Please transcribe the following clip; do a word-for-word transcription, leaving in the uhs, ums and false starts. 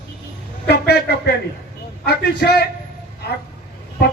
टप्प्याटप्प्याने अतिशय.